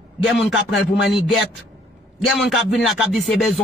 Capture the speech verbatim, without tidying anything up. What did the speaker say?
Gen moun k ap pran l pou mannigèt. Gen moun k ap vin la k ap di se bezwen.